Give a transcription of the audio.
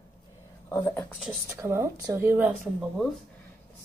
All the extras to come out. So here we have some bubbles.